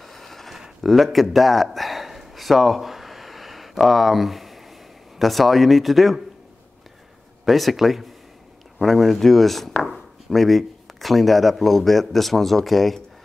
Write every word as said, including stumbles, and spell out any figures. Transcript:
Look at that. So um, that's all you need to do. Basically, what I'm gonna do is maybe clean that up a little bit. This one's okay.